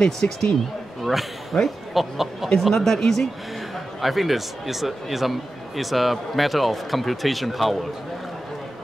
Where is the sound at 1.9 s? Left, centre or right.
Centre.